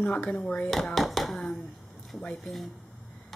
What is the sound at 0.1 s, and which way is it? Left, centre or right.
Speech, centre.